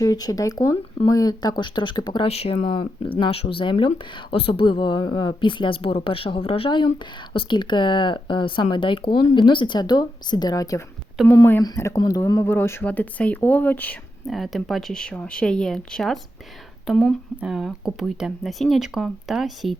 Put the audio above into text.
Вирощуючи дайкон, ми також трошки покращуємо нашу землю, особливо після збору першого врожаю, оскільки саме дайкон відноситься до сидератів. Тому ми рекомендуємо вирощувати цей овоч, тим паче, що ще є час, тому купуйте насіннячко та сійте.